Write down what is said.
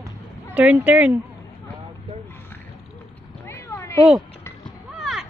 Turn, turn. Oh.